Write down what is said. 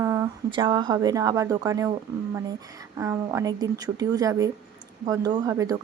যাওয়া হবে না, আবার দোকানেও মানে অনেক দিন ছুটিও যাবে, বন্ধও হবে দোকান।